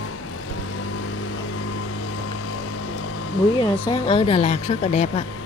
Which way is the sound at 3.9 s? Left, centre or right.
Left.